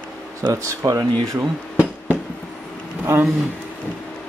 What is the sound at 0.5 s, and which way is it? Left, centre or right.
Speech, right.